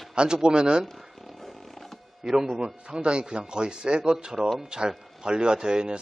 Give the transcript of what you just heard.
안쪽 보면은 이런 부분 상당히 그냥 거의 새 것처럼 잘 관리가 되어 있는.